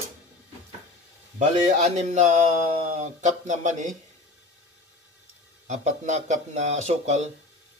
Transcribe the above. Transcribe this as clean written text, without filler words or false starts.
Bali, 6 na cup na mani, 4 na cup na asukal.